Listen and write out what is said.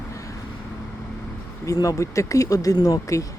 Він, мабуть, такий одинокий.